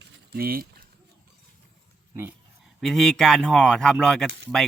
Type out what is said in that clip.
นี่ วิธีการห่อทำรอยกับใบ